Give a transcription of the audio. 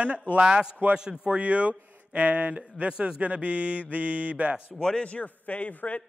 One last question for you, and this is going to be the best. What is your favorite